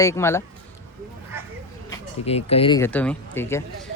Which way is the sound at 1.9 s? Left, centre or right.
Centre.